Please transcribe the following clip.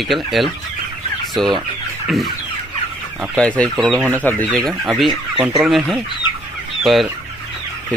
L। सो आपका ऐसा ही प्रॉब्लम होने से आप दीजिएगा। अभी कंट्रोल में है पर।